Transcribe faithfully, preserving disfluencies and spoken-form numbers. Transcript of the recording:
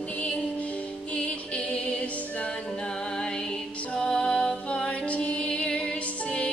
It is the night of our dear Savior.